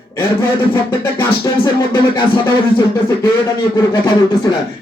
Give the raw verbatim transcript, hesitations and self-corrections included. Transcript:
এরপরে তো প্রত্যেকটা কাস্টমস এর মাধ্যমে কাজ চাঁদাবাজি চলতেছে, কেউ এটা নিয়ে কোনো কথা বলতেছে না।